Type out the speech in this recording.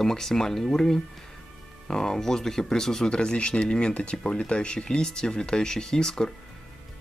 Максимальный уровень. В воздухе присутствуют различные элементы типа летающих листьев, летающих искр.